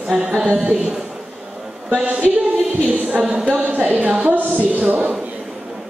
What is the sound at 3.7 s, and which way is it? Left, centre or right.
A woman's voice, right.